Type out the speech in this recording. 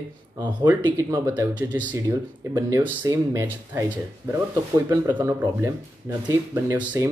Hall ટિકિટમાં બતાવ્યું છે જે શેડ્યુલ, એ બંને સેમ મેચ થાય છે, બરાબર? તો કોઈ પણ પ્રકારનો પ્રોબ્લેમ નથી, બંને સેમ.